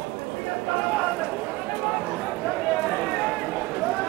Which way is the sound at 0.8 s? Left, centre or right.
Centre.